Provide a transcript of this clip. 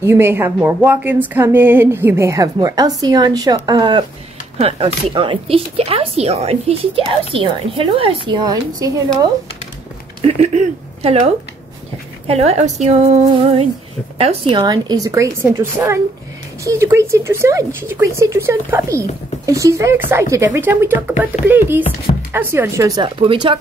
You may have more walk-ins come in. You may have more Alcyon show up. Huh, Alcyon. This is the Alcyon. This is the Alcyon. Hello, Alcyon. Say hello. Hello. Hello, Alcyon. Alcyon is a great central sun. She's a great central sun. She's a great central sun puppy. And she's very excited every time we talk about the Pleiades. Alcyon shows up. When we talk